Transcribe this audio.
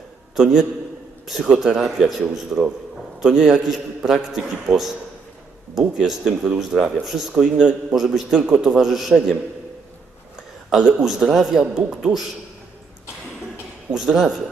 To nie psychoterapia cię uzdrowi, to nie jakieś praktyki postu. Bóg jest tym, który uzdrawia. Wszystko inne może być tylko towarzyszeniem, ale uzdrawia Bóg duszę. Uzdrawia.